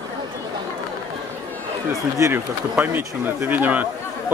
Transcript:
Интересно, дерево как-то помечено. Это, видимо,